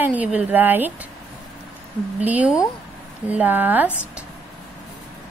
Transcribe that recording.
And you will write blue last.